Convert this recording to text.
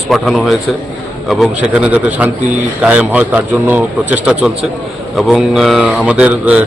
পাঠানো হয়েছে এবং সেখানে যাতে শান্তি কায়েম হয় তার জন্য প্রচেষ্টা চলছে এবং আমাদের।